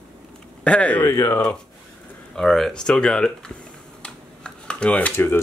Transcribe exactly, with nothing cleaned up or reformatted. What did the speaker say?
Hey! There we go. All right. Still got it. We only have two of those.